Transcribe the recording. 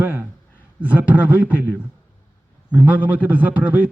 За правителів. Ми молимо Тебе за правителів.